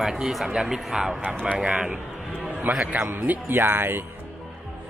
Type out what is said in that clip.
มาที่สามย่านมิตรทาวน์ครับ มางาน มหกรรมนิยาย